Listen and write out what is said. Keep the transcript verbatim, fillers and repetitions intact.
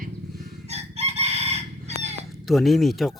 ตัวนี้มีเจ้า